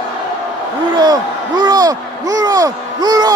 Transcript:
Duro, duro, duro, duro.